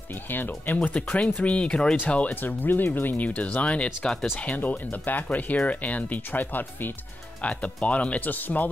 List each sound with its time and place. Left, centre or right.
0.1 s speech: left
1.0 s speech: left
7.4 s speech: left